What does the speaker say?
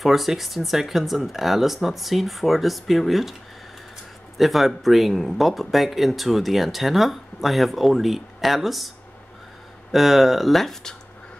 For 16 seconds and Alice not seen for this period. If I bring Bob back into the antenna, I have only Alice left.